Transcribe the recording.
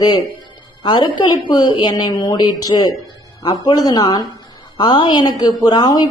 அருக்களிப்பு என்னை மூடிற்று. அப்பொழுது நான், ஆ, எனக்கு புறாவை